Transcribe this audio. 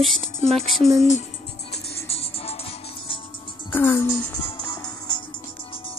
Maximin.